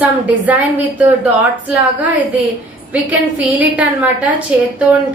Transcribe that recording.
Some design with dots లాగా ఇది we can feel it అన్నమాట. చేత్తో.